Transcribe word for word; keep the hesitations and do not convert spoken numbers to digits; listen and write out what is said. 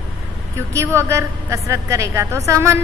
क्योंकि वो अगर कसरत करेगा तो सामान्य।